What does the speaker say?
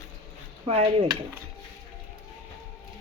വാരി വെക്കണം.